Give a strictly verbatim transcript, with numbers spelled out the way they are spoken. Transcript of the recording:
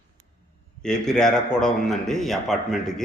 AP RERA కూడా ఉందండి ఈ అపార్ట్మెంట్కి.